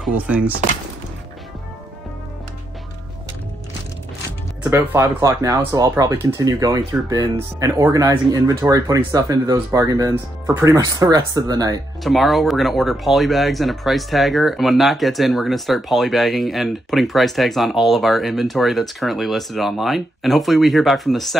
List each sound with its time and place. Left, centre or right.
0.0 s speech: centre
4.6 s speech: centre
12.0 s speech: centre